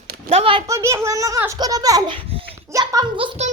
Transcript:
Давай, побігли на наш корабель. Я там.